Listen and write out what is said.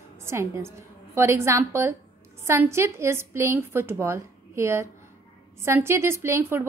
Sentence. For example, Sanchit is playing football. Here, Sanchit is playing football.